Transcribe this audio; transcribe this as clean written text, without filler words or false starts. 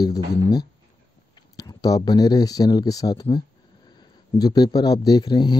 एक दो दिन में। तो आप बने रहे इस चैनल के साथ में। जो पेपर आप देख रहे हैं।